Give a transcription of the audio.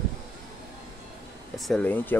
Excelente.